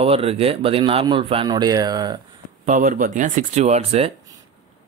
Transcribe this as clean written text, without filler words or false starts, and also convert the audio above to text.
Power இருக்குது. பார்த்தீங்கன்னா normal ஃபேனுடைய power பார்த்தீங்கன்னா 60 வாட்ஸு.